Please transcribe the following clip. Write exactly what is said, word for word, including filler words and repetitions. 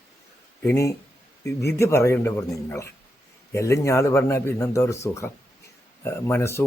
ഇനി വിധി പറയേണ്ടവർ നിങ്ങളാണ്. എല്ലാം ഞാൾ പറഞ്ഞാൽ പിന്നെന്തോ ഒരു സുഖം, മനസ്സും.